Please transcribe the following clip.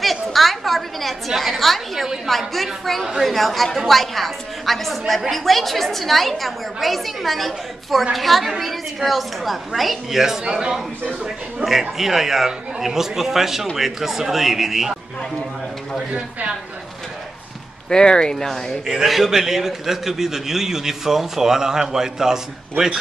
I'm Barbara Venezia, and I'm here with my good friend Bruno at the White House. I'm a celebrity waitress tonight, and we're raising money for Katerina's Girls Club, right? Yes. And here I am, the most professional waitress of the evening. Very nice. And I do believe that could be the new uniform for Anaheim White House waitress.